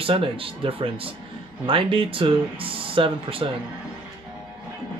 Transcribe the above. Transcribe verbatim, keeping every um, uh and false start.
Percentage difference, ninety to seven percent.